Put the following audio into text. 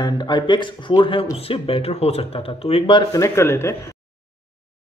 And IPX4 है उससे better हो सकता था। तो एक बार कनेक्ट कर लेते हैं।